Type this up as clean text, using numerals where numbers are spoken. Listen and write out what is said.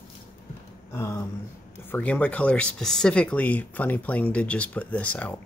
For Game Boy Color specifically, Funnyplaying did just put this out.